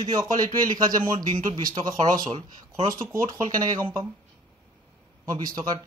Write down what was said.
যদি অকল এইটোৱে লিখা যে মোৰ দিনটোত 20 টকা খৰচ হ'ল, খৰচটো ক'ত হ'ল কেনেকৈ গম পাম? মই 20 টকাত।